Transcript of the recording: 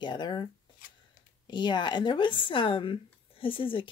Together. Yeah, and there was some, this is a